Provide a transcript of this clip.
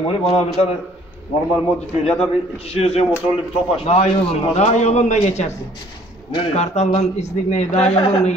Onu bana bir tane normal modifiye ya da bir 2 JZ motorlu bir Tofaş. Dağ yolunda, dağ yolunda geçersin. Nereye? Kartal'la İstikne'yi dağ yolunda.